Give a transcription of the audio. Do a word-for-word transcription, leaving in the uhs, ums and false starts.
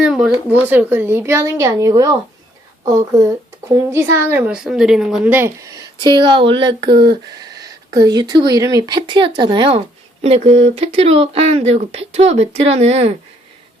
뭐, 무엇을 그 리뷰하는 게 아니고요. 어, 그 공지사항을 말씀드리는 건데, 제가 원래 그, 그 유튜브 이름이 페트였잖아요. 근데 그 페트로 하는데 그 페트와 매트라는